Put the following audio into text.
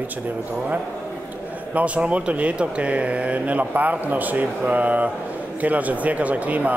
Vice direttore. No, sono molto lieto che nella partnership che l'Agenzia Casaclima